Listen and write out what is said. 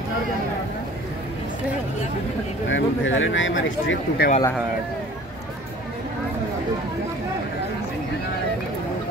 भेजले नहीं, हमारी स्ट्रिप टूटे वाला है।